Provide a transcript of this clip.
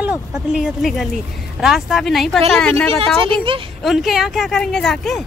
चलो पतली पतली गली, रास्ता भी नहीं पता है, मैं बताऊंगी। उनके यहाँ क्या करेंगे जाके?